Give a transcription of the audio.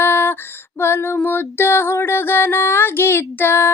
ಬಲು ಮುದ್ದು ಹುಡುಗನಾಗಿದ್ದ.